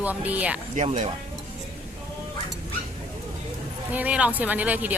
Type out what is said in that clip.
รวมดีอ่ะ เยี่ยมเลยว่ะ นี่นี่ลองชิมอันนี้เลยทีเดียว